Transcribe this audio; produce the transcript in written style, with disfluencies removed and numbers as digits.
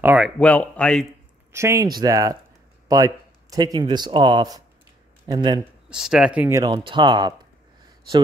All right, well, I changed that by taking this off and then stacking it on top. So